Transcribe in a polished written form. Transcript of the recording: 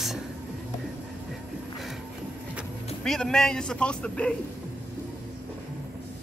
Be the man you're supposed to be.